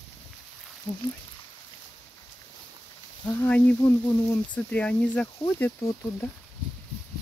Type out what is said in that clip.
Ой. А, они вон, вон, вон, смотри, они заходят вот туда.